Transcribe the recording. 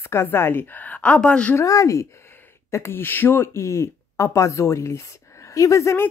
Сказали, обожрали, так еще и опозорились. И вы заметили,